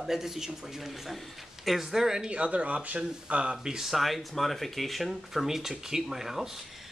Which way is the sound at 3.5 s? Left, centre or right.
Centre.